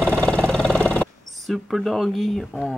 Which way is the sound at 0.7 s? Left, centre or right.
Left.